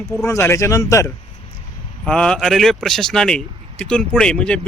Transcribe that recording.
पूर्ण झाल्याच्या नंतर रेल्वे प्रशासनाने तिथून पुढे म्हणजे.